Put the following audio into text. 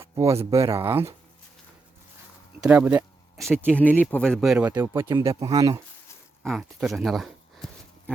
Позбирав. Треба буде ще ті гнилі повизбирувати, бо потім де погано. А, ти теж гнила.